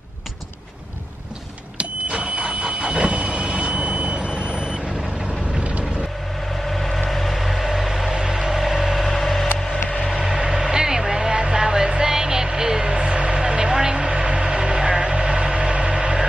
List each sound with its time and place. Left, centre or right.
1.8 s vehicle: right
4.3 s vehicle: left
6.6 s vehicle: centre
9.6 s a sound: centre
10.2 s vehicle: centre